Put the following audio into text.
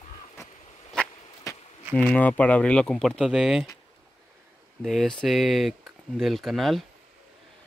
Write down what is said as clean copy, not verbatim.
No, para abrir la compuerta del canal.